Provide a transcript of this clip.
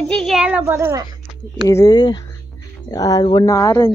இது அது ஒன்று ஆரஞ்சு.